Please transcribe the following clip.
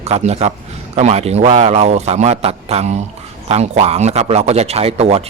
ครับนะครับ ก็หมายถึงว่าเราสามารถตัดทางขวางนะครับ เราก็จะใช้ตัวท